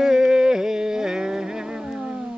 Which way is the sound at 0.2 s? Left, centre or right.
Right.